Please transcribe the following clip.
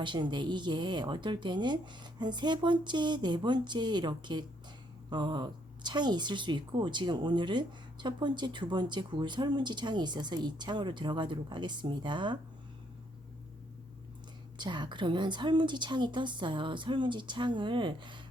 하시는데 이게 어떨 때는 한 세 번째, 네 번째 이렇게 창이 있을 수 있고 지금 오늘은 첫 번째, 두 번째 구글 설문지 창이 있어서 이 창으로 들어가도록 하겠습니다. 자, 그러면 설문지 창이 떴어요. 설문지 창을